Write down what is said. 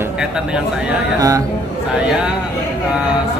Kaitan dengan saya ya, saya.